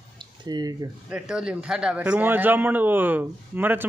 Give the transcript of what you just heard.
ठीक है। टोली में ठाडा। फिर वहाँ जामण, वो मिर्च।